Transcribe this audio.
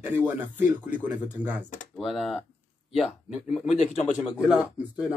Yani wana feel kuliko unavyotangaza. Wana, yeah, ni moja ya kitu ambacho nimegundua. Ila msitoe.